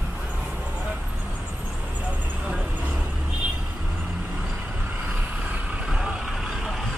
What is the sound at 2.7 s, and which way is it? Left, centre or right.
Vehicle, right.